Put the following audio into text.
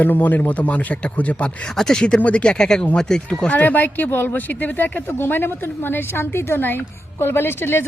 মনের মতো মানুষ একটা খুঁজে পান। আচ্ছা, শীতের মধ্যে কি একা একা ঘুমাতে একটু কষ্ট? আরে ভাই কি বলবো, শীতের ভিতরে একা তো ঘুমানোর মতন মানে শান্তি তো নাই। কলবালিশটা।